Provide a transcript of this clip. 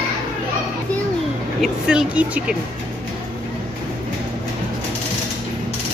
Silly. It's silky chicken.